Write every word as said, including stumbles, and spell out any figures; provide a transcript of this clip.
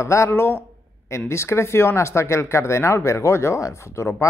Guardarlo en discreción hasta que el cardenal Bergoglio, el futuro papa,